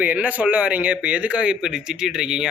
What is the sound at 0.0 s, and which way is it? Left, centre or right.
Speech, right.